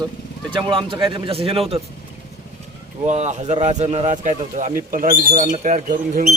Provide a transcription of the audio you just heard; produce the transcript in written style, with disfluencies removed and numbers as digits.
त्याच्यामुळं आमचं काय ते म्हणजे असं हे नव्हतंच किंवा हजर राहायचं न राहायचं काय नव्हतं. आम्ही 15-20 दिवसात अन्न तयार करून घेऊन.